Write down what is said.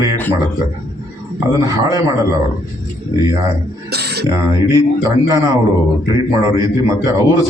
Create ಮಾಡುತ್ತೆ. ಅದನ್ನು ಹಾಳೆ ಮಾಡಲ್ಲ ಅವರು. ಇಡೀ ತಂಡನ ಅವರು ಟ್ರೀಟ್ ಮಾಡೋ ರೀತಿ ಮತ್ತು ಅವರು.